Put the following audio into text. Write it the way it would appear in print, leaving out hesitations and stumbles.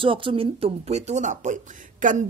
Zawk chu min tumpui tunah pawh kan.